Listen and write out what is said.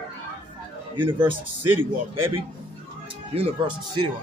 Universal City Walk, baby. Universal City Walk.